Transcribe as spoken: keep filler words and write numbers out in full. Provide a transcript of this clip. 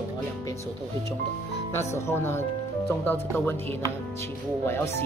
两边手都会中的。那时候呢，中到这个问题呢，起步我要洗。